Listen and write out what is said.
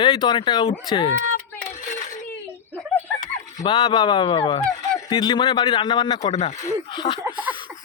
এই তো অনেক টাকা উঠছে। বাহ বাহ বাহ বাহ বাহ, তিতলি মনে হয় বাড়ি রান্না বান্না করে না।